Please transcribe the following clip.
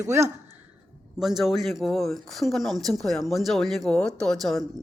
고요. 먼저 올리고 큰 건 엄청 커요. 먼저 올리고 또 저.